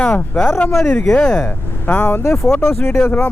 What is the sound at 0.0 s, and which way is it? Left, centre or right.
Speech, centre.